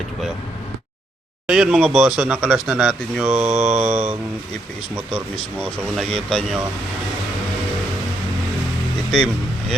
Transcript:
Kayo. So yun mga boss, so nakalas na natin yung EPS motor mismo. So kung nakita nyo, itim.